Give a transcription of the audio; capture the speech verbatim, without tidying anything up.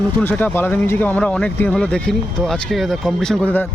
নতুন সেটা বালাজি মিউজিকে আমরা অনেক দিন হলো দেখিনি, তো আজকে কম্পিটিশন করতে।